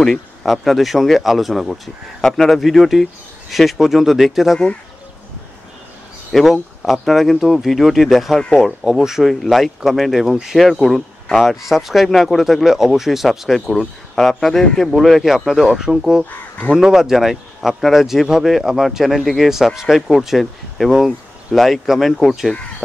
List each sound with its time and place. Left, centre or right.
0.0 s speech: centre
6.3 s speech: centre
16.3 s speech: left
16.7 s speech: centre